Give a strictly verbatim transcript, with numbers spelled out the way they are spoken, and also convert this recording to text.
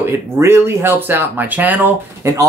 It really helps out my channel and